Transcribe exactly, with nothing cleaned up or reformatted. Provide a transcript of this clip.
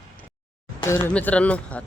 तर मित्रांनो.